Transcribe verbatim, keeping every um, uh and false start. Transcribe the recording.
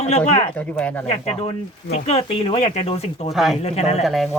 ต้องเลือกว่า ไอ้ตัวที่แวนอะไร อยากจะโดนทิกเกอร์ตีหรือว่าอยากจะโดนสิงโตตี ใช่ เลือกแค่นั้นแหละ จะแรงกว่า